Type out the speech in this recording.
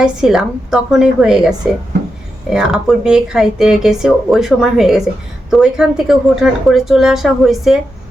ছিলাম তখনই হয়ে গেছে। আপুর বিয়ে খাইতে গেছে ওই সময় হয়ে গেছে। তো ওইখান থেকে হুটহাট করে চলে আসা হয়েছে।